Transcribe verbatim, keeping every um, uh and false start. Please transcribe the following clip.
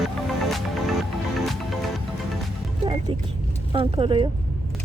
Geldik Ankara'ya.